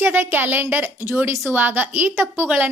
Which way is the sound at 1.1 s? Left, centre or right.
Right.